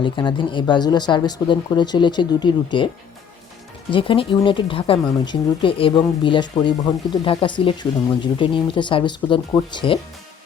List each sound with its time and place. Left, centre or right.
0.0 s speech: centre
3.9 s speech: left